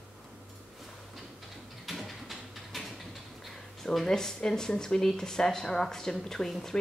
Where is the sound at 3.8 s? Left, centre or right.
Centre.